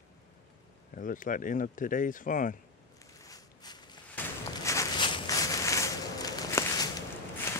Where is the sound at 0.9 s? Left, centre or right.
Left.